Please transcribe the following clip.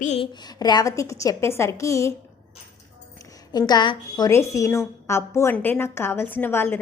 రేవతికి చెప్పేసరికి ఇంకా ఒరే సీను, అప్పు అంటే నాకు కావాల్సిన వాళ్ళు.